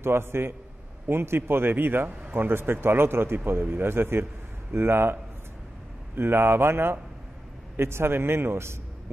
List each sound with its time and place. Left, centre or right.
0.0 s a man's voice: right